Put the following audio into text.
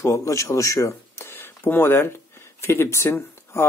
Voltla çalışıyor. Bu model Philips'in.